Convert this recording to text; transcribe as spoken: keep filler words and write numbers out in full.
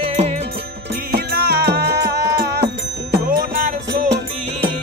সোনার ছবি।